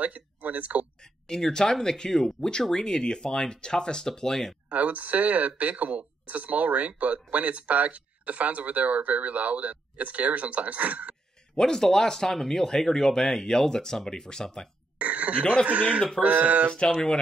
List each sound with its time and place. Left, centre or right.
0.0 s speech: right
1.0 s speech: centre
4.1 s speech: centre
4.6 s speech: right
11.5 s speech: centre
15.0 s speech: right
16.2 s speech: right